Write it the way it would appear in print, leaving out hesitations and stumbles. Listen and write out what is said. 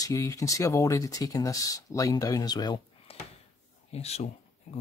Here you can see I've already taken this line down as well. Okay, so it